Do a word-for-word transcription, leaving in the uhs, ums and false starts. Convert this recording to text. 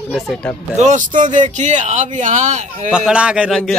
अपने सेटअप पे। दोस्तों देखिए अब यहाँ पकड़ा गए रंगे।